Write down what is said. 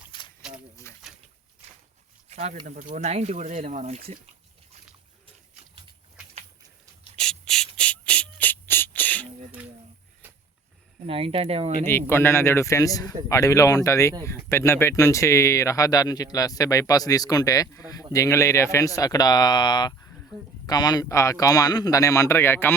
Stop చేద్దాం పట్టు. 90 కూడా తేలే మనం వచ్చి. 90 అంటే ఏమో. ఇది కొండనదేవుడు ఫ్రెండ్స్, అడవిలో ఉంటుంది. పెద్దపేట నుంచి రహదారి నుంచి ఇట్లా వస్తే బైపాస్ తీసుకుంటే jungle area friends. అక్కడ కమాన్ దాన్ని ఏమంటారు కదా, కమాన్.